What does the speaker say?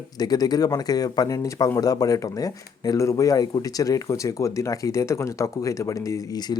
దగ్గర దగ్గరగా మనకి 12 నుంచి 13 దాకా పడేటుంది. నెల్లూరు పోయి అవి కుట్టించే రేట్ కొంచెం ఎక్కువ వద్ది. నాకు ఇదైతే కొంచెం తక్కువగా అయితే పడింది ఈ సీల్.